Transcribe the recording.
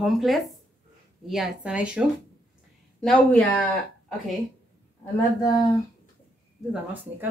Homeplace. Yeah, it's a nice shoe. Now we are okay. Another, these are not sneakers.